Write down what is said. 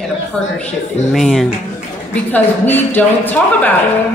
And a partnership is. Man. Because we don't talk about it.